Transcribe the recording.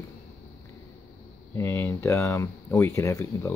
And or you could have it in the